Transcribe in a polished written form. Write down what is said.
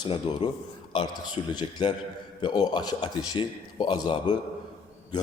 Doğru artık sürülecekler ve o ateşi, o azabı.